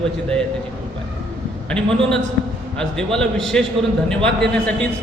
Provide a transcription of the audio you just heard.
देवाची दया, त्याची कृपा आहे. आणि म्हणूनच आज देवाला विशेष करून धन्यवाद देण्यासाठीच.